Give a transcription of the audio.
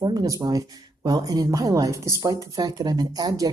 His life well, and in my life, despite the fact that I'm an abject